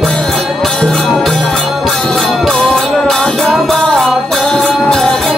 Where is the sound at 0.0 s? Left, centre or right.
Centre.